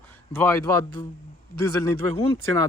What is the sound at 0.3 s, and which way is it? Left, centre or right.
Speech, centre.